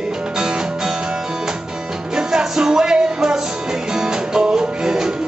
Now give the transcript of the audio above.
If that's the way it must be, okay.